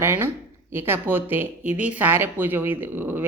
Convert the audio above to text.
ఇకపోతే ఇది సారె పూజ.